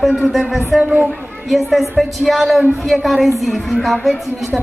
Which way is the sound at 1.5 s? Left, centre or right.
Centre.